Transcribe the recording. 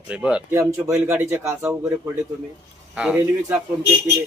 बर. ते आमच्या बैलगाडीच्या काचा वगैरे पडले तुम्ही. ते रेल्वेचा पंक्चर केले.